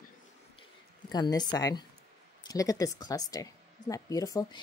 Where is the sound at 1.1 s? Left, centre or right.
Centre.